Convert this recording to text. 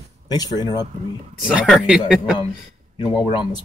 Thanks for interrupting me. Sorry. But, you know, while we're on this